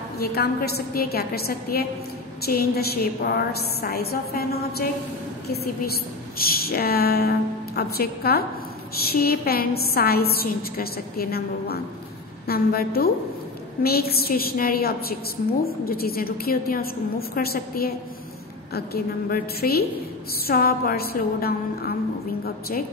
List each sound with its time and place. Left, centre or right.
0.2 s a woman's voice: left